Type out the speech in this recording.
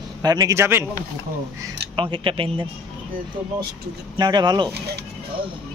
ভাই, আপনি কি যাবেন? আমাকে একটা পেন দেন। তো নষ্ট। না, ওটা ভালো।